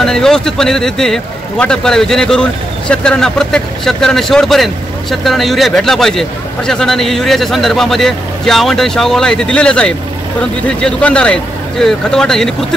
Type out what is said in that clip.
व्यवस्थितपणे इथे वाटप करावे, जेणेकरून शेतकऱ्यांना, प्रत्येक शेतकऱ्यांना शेवटपर्यंत शेतकऱ्यांना युरिया भेटला पाहिजे. प्रशासनाने युरियाच्या संदर्भामध्ये जे आवंटन शाहूगावला इथे दिलेलेच आहे, परंतु इथे जे दुकानदार आहेत, जे खतवाटण यांनी कृत्रिम.